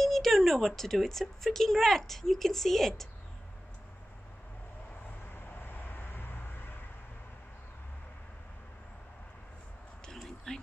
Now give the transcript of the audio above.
You don't know what to do? It's a freaking rat. You can see it. Darling, I